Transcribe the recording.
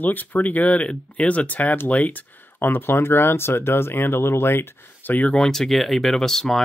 Looks pretty good. It is a tad late on the plunge grind, so it does end a little late. So you're going to get a bit of a smile.